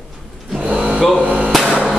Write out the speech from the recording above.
Go.